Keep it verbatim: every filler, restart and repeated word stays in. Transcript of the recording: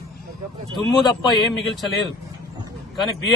దుమ్ము తప్ప ఏం మిగిల్చలేదు. కానీ.